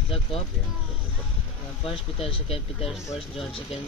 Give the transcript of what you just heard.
Jacob, First Peter, Second Peter, First John, Second.